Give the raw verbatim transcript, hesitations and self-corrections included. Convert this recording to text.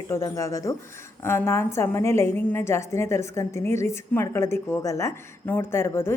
ಹೋದಂಗೆ ಆಗೋದು. ನಾನು ಸಾಮಾನ್ಯ ಲೈನಿಂಗ್ನ ಜಾಸ್ತಿನೇ ತರಿಸ್ಕೊಂತೀನಿ, ರಿಸ್ಕ್ ಮಾಡ್ಕೊಳ್ಳೋದಕ್ಕೆ ಹೋಗಲ್ಲ. ನೋಡ್ತಾ ಇರ್ಬೋದು.